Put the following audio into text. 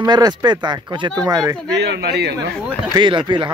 Me respeta, concha de tu madre. Mira el marido, ¿no? Pilas, pilas.